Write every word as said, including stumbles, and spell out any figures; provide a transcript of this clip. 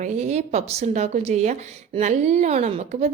കുറേ പപ്സ് ഉണ്ടാക്കും ചെയ്യുക. നല്ലോണം നമുക്കിപ്പോൾ.